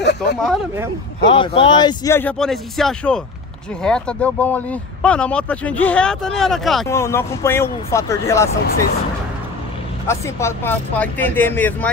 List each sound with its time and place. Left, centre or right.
0.0 s speech: left
1.2 s speech: centre
10.0 s speech: centre